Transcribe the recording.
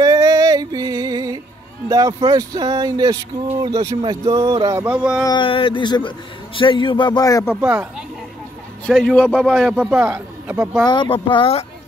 Baby, the first time in the school, that's my daughter. Bye bye. Dice, say you bye bye a papá. Say you bye bye a papá. A papá, papá.